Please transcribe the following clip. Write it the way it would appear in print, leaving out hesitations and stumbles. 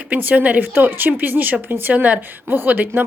Пенсіонерів, то чим пізніше пенсіонер виходить на